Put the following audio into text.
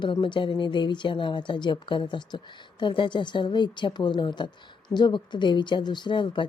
ब्रह्मचारिणी देवीच्या नावाचा जप करत असतो तर त्याच्या सर्व इच्छा पूर्ण होतात. जो भक्त देवीच्या दुसऱ्या रूपाची.